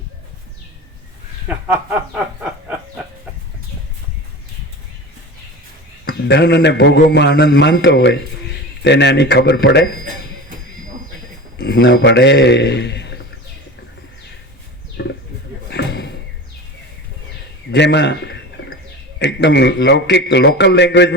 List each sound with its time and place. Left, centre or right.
1.5 s speech: centre
6.1 s a man's voice: left
11.5 s a man's voice: left
15.0 s a sound: left
15.7 s slam: left
17.7 s a man's voice: left